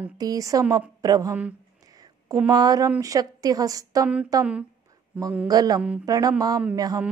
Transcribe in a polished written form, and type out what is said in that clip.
कान्तिसमप्रभं कुमारं शक्तिहस्तं तं मङ्गलं प्रणमाम्यहम्।